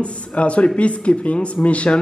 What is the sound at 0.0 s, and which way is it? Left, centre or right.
A man's voice, left.